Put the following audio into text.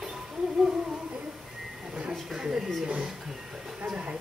他的理由，他的孩。